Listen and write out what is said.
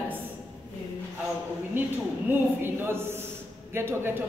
We need to move in those ghetto.